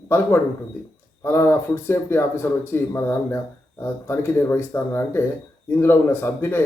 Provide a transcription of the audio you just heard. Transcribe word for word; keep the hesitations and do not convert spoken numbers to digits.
పలుకుబడి ఉంటుంది. ఫలానా food safety officer వచ్చి మన దాన్ని తనిఖీ నిర్వహిస్తానంటే ఇందులో ఉన్న సభ్యులే.